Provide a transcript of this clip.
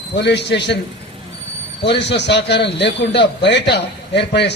Police station పోలీసుల సహకారం లేకుండా బయట ఏర్పడే.